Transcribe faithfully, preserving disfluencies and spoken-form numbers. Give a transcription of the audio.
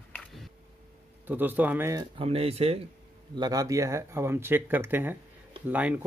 तो दोस्तों हमें हमने इसे लगा दिया है। अब हम चेक करते हैं लाइन को।